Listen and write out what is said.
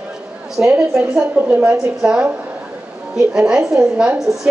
Schnell wird bei dieser Problematik klar, ein einzelnes Land ist hier.